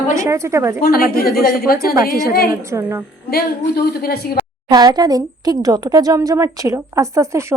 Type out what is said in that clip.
6:30 বাজে। আমার দিদি বসে পড়েছে বাটি সাজানোর জন্য। সারাটা দিন ঠিক যতটা জমজমাট ছিল, আস্তে আস্তে।